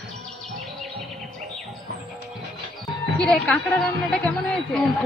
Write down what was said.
কি রে, কাঁকড়া রান্নাটা কেমন হয়েছে?